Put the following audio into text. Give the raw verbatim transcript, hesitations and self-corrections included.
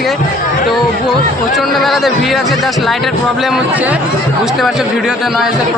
তো প্রচণ্ড মেলাতে ভিড় আছে, জাস্ট লাইটের প্রবলেম হচ্ছে, বুঝতে পারছো ভিডিওতে নয়েজের।